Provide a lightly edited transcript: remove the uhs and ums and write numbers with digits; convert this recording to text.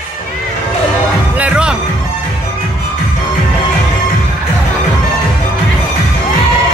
Lĕ rŏng.